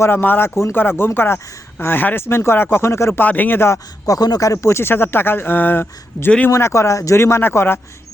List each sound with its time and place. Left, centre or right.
0.0 s speech: left
3.2 s speech: left
4.0 s speech: left
6.5 s speech: left
7.2 s speech: left